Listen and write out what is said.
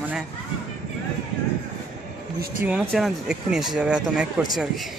মানে বৃষ্টি মনে হচ্ছে না এক্ষুনি এসে যাবে, এত মেঘ করছে আর কি।